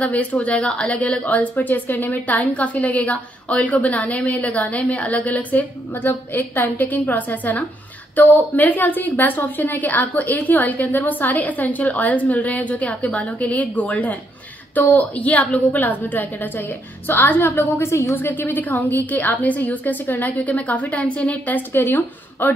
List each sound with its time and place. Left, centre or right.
0.0 s a woman's voice: left
6.0 s a woman's voice: left
17.7 s a woman's voice: left
18.1 s a woman's voice: left
21.8 s speech: left